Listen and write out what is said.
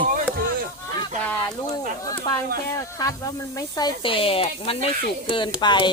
จะลูกฟังแค่คัดว่ามันไม่ไส้แตก มันไม่สุกเกินไป